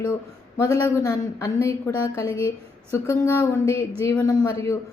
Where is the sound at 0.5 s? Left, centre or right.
Centre.